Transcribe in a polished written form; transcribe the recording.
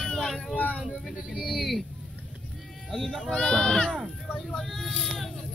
Bang, 2 minit lagi. Lagi belakang.